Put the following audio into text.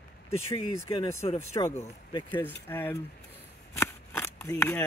The tree's going to sort of struggle because the